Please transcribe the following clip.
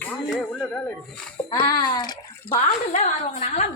உள்ள வேலை இருக்கு. பாண்டுல வாங்குவாங்க. நாங்களாம்.